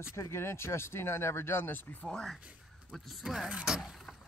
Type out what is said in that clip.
This could get interesting. I never done this before with the sled.